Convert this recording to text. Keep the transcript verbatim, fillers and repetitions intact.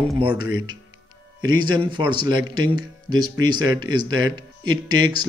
Moderate. Reason for selecting this preset is that it takes